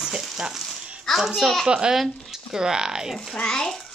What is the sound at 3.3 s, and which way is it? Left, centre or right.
Speech, centre.